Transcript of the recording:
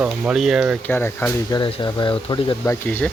તો મળીએ હવે ક્યારે ખાલી કરે છે ભાઈ, હવે થોડીક જ બાકી છે.